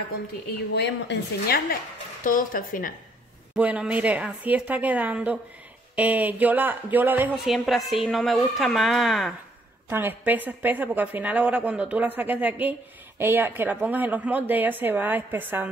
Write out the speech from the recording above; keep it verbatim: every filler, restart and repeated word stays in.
Y voy a enseñarle todo hasta el final. Bueno, mire, así está quedando. Eh, yo la, yo la dejo siempre así, no me gusta más tan espesa, espesa, porque al final ahora cuando tú la saques de aquí, ella, que la pongas en los moldes, ella se va espesando.